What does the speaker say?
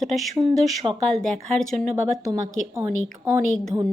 এতটা সুন্দর সকাল দেখার জন্য বাবা তোমাকে অনেক অনেক ধন্যবাদ।